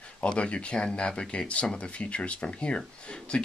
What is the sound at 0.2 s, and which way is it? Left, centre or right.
Speech, centre.